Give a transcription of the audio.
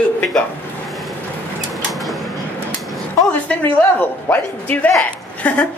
Ooh, big bump. Oh, this thing releveled. Why did it do that?